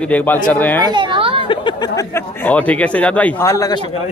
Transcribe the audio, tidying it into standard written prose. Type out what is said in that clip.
की देखभाल कर रहे हैं। और ठीक है शहजाद भाई? अल्लाह का शुक्र।